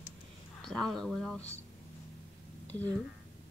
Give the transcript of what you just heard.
Because I don't know what else to do.